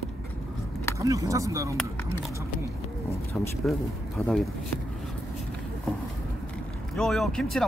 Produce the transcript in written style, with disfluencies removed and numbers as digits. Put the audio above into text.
갑류 괜찮습니다, 여러분들. 갑류 괜찮고. 잠시 빼고 바닥에다. 요 김치랑.